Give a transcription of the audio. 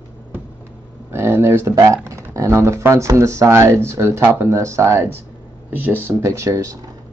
And there's the back. And on the fronts and the sides, or the top and the sides, there's just some pictures.